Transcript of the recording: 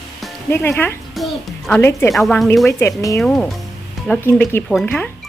เลขอะไรคะ 7 เอาเลข7เอาวางนิ้วไว้7นิ้ว แล้วกินไปกี่ผลคะ?